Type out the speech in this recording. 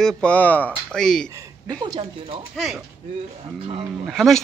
ルポ、はい。ルポちゃんっていうの？はい。話し